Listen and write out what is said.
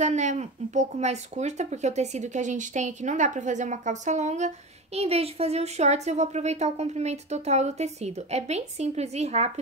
Né, um pouco mais curta, porque o tecido que a gente tem aqui não dá pra fazer uma calça longa. E em vez de fazer os shorts, eu vou aproveitar o comprimento total do tecido. É bem simples e rápido.